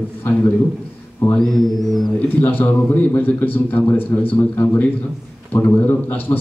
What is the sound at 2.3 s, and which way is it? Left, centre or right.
Speech, left.